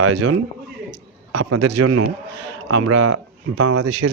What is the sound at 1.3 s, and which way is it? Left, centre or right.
A man's voice, right.